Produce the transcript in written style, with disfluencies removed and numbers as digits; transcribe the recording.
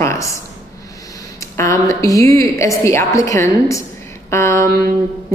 Price. You, as the applicant,